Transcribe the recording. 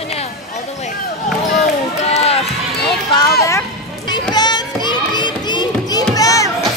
Now, all the way. Oh gosh, no foul there. Defense, D, D, D, defense.